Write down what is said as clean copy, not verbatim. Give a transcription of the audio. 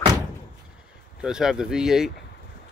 Does have the V8.